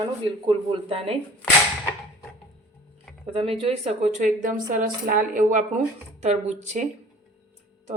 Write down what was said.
બિલકુલ ભૂલતા નહીં. તો તમે જોઈ શકો છો, એકદમ સરસ લાલ એવું આપણું તરબૂચ છે. તો